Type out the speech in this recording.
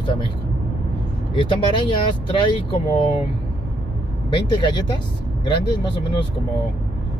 De México. Y están barañas, trae como 20 galletas grandes, más o menos como.